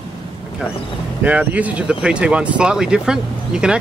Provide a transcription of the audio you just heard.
Okay. Now the usage of the PT1 is slightly different. You can